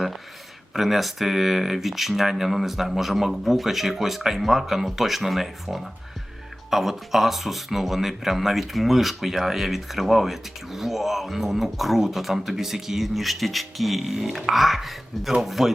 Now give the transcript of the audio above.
Принести відчиняння, ну не знаю, може, MacBook чи якогось iMac, ну точно не айфона. А от Asus, ну вони прям навіть мишку я відкривав, я такий: "Вау, ну круто, там тобі всякі ніштячки". І, давай.